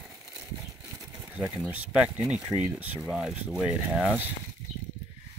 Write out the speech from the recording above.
Because I can respect any tree that survives the way it has.